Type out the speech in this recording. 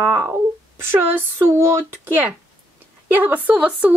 Wow, przesłodkie. Ja chyba słowo